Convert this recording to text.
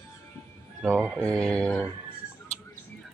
No, eh,